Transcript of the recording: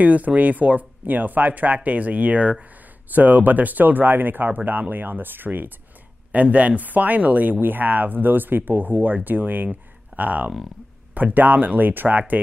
2, 3, 4, 5 track days a year. So, but they're still driving the car predominantly on the street. And then finally, we have those people who are doing predominantly track day.